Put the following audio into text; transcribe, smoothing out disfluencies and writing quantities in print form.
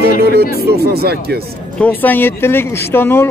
0 30 98. 97lik 3 0.